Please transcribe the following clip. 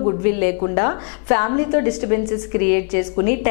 Good will లేకుండా ఫ్యామిలీతో disturbances create చేసుకుని.